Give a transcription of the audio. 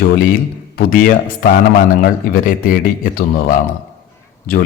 ജോലിയിൽ പുതിയ സ്ഥാനമാനങ്ങൾ ഇവരെ തേടി എത്തുന്നതാണ്.